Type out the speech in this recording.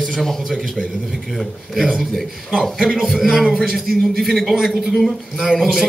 Dus hij mag wel twee keer spelen. Dat vind ik een goed idee. Nou, heb je nog namen waarvan je zegt, die vind ik belangrijk om te noemen? Nou, nog.